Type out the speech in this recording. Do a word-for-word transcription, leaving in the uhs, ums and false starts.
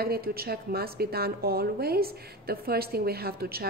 Magnitude check must be done always. The first thing we have to check.